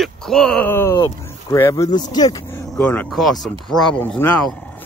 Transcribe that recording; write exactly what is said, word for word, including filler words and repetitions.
Club. Grabbing the stick. Gonna cause some problems now.